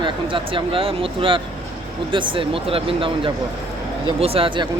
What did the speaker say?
এখন যাচ্ছি আমরা মথুরার উদ্দেশ্যে, মথুরা বৃন্দাবন যাব। যে বসে আছি এখন।